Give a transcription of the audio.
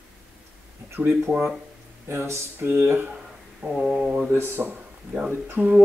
Tous les points. Et inspire, on redescend. Gardez toujours